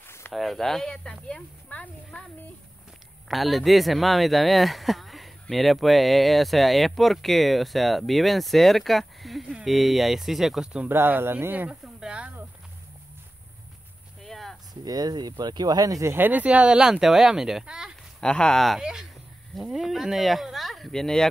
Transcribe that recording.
¿Verdad? Y ella también, mami, mami. Ah, les dice mami también. Mire, pues, o sea, es porque, o sea, viven cerca y ahí sí se ha acostumbrado a la niña. Se ha acostumbrado. Ella... Sí es, y por aquí va Génesis. Génesis adelante, vaya, mire. Ajá. Viene ya.